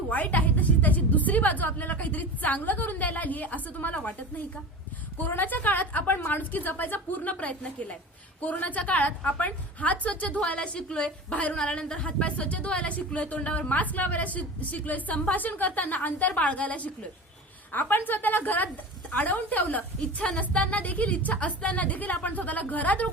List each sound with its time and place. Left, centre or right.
0.1 s a woman's voice: left
5.1 s a woman's voice: left